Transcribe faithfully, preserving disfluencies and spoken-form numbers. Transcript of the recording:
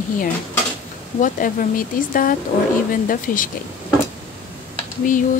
Here. Whatever meat is that, or even the fish cake. We use